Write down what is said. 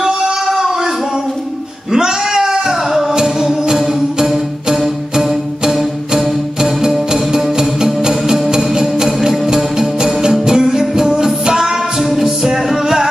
Always want my love. Will you put a fire to the satellite?